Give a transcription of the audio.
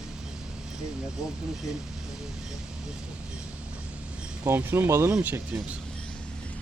Şey ya, komşunun şeyini. Komşunun balığını mı çektin yoksa?